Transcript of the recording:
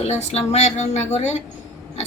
চলে আসলাম মায়ের রান্নাঘরে।